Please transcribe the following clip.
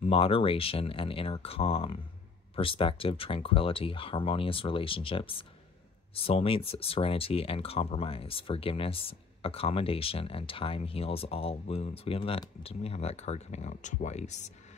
Moderation and inner calm, perspective, tranquility, harmonious relationships, soulmates, serenity, and compromise, forgiveness, accommodation, and time heals all wounds. We have that, didn't we have that card coming out twice?